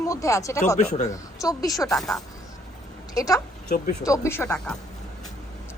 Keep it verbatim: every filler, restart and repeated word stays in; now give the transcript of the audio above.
মধ্যে আছে। এটা কত? চব্বিশশো টাকা। চব্বিশশো টাকা। এটা চব্বিশশো। চব্বিশশো টাকা।